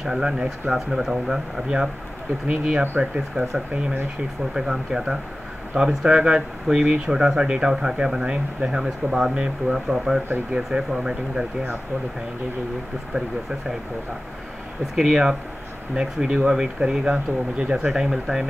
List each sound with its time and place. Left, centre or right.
0.0 s speech: centre
2.4 s speech: right
2.8 s speech: right
3.3 s speech: right
4.6 s speech: centre
15.0 s speech: centre